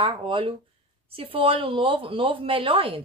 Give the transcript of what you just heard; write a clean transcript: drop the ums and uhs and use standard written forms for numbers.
Óleo, se for óleo novo, melhor ainda.